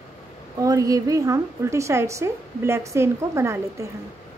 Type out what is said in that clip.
और ये भी हम उल्टी साइड से ब्लैक से इनको बना लेते हैं।